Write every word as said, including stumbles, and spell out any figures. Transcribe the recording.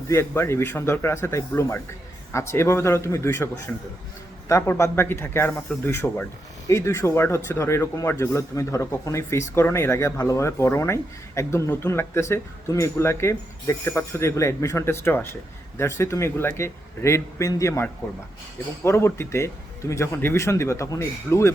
দুই একবার রিভিশন দরকার আছে, তাই ব্লু মার্ক। আচ্ছা, এভাবে ধরো তুমি দুইশো কোশ্চেন করো, তারপর বাদ বাকি থাকে আর মাত্র দুইশো ওয়ার্ড। এই দুইশো ওয়ার্ড হচ্ছে ধরো এরকম ওয়ার্ড যেগুলো তুমি ধরো কখনোই ফেস করো না, এর আগে ভালোভাবে পড়ো নাই, একদম নতুন লাগতেছে। তুমি এগুলাকে দেখতে পাচ্ছ যে এগুলো অ্যাডমিশন টেস্টেও আসে, দ্যাটস তুমি এগুলাকে রেড পেন দিয়ে মার্ক করবা এবং পরবর্তীতে তুমি যখন রিভিশন দিবা তখন এই ব্লু।